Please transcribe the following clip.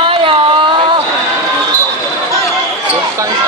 油！